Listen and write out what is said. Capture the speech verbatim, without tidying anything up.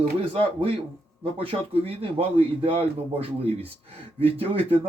Ви за ви на початку війни мали ідеальну можливість відділити.